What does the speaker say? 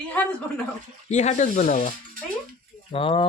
એ હારું જ બનાવો. એ હાટો જ બનાવવા. હા.